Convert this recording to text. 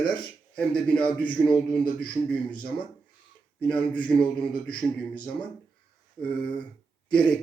Hem de bina düzgün olduğunu da düşündüğümüz zaman, binanın düzgün olduğunu da düşündüğümüz zaman gerek.